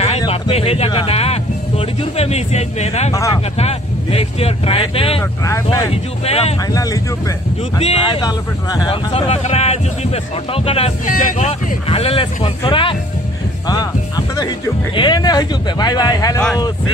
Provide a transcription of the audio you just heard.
ᱡᱟᱦᱟᱸᱭ ᱵᱟᱯᱮ ᱦᱮᱡ ᱟᱠᱟᱱᱟ, ᱛᱚ ᱟᱹᱰᱤ ᱡᱳᱨ ᱯᱮ ᱢᱤᱥ ᱮᱫ ᱢᱮᱱᱟ, ᱢᱤᱫᱴᱟᱝ ᱠᱟᱛᱷᱟ, next year try ᱯᱮ, ᱛᱚ ᱦᱤᱡᱩᱜ ᱯᱮ᱾ ᱯᱷᱟᱭᱱᱟᱞ ᱦᱤᱡᱩᱜ ᱯᱮ᱾ ᱡᱩᱫᱤ ᱴᱨᱟᱭ ᱫᱚ ᱟᱞᱚᱯᱮ ᱴᱨᱟᱭᱟ᱾ ᱥᱯᱚᱱᱥᱚᱨ ᱵᱟᱠᱷᱨᱟ ᱡᱩᱫᱤ ᱯᱮ ᱥᱚᱴᱚᱜ ᱠᱟᱱᱟ ᱯᱩᱭᱥᱟᱹ ᱠᱚ, ᱟᱞᱮ ᱞᱮ ᱥᱯᱚᱱᱥᱚᱨᱟ᱾ ᱦᱮᱸ, ᱟᱯᱮ ᱫᱚ ᱦᱤᱡᱩᱜ ᱯᱮ᱾ ᱮᱱᱮ ᱦᱤᱡᱩᱜ ᱯᱮ᱾ ᱵᱟᱭ ᱵᱟᱭ, ᱦᱮᱞᱳ᱾